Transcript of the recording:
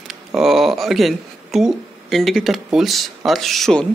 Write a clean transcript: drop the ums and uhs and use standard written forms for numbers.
Again, two indicator poles are shown.